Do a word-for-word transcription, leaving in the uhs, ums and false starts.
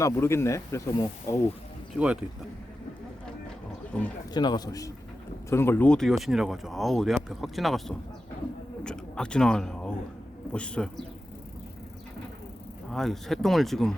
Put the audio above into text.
모르겠네. 그래서 뭐 어우, 찍어야 되겠다. 어, 너무 확 지나가서 씨. 저런 걸 로드 여신이라고 하죠. 아우, 내 앞에 확 지나갔어. 쫙 지나가네. 아우, 멋있어요. 아, 이 새똥을 지금.